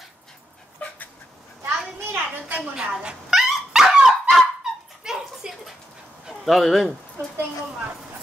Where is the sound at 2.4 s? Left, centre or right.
Centre.